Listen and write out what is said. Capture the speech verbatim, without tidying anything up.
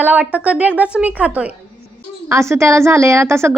त्याला वाटतं कधी एकदाच मी खातोय, असं त्याला झालंय. आता सगळं.